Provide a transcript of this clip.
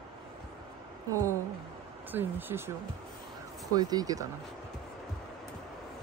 おお、ついに師匠超えていけたな。